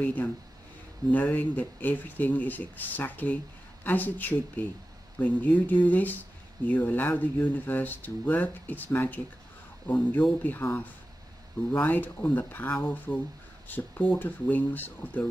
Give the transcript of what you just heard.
Freedom, knowing that everything is exactly as it should be. When you do this, you allow the universe to work its magic on your behalf. Ride on the powerful, supportive wings of the